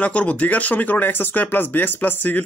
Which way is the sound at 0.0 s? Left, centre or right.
Left.